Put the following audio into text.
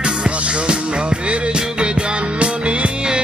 অসম্ভবের যুগে জন্ম নিয়ে।